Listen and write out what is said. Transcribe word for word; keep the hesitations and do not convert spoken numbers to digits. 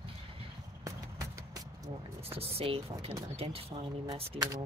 All right, let's just see if I can identify any masculine or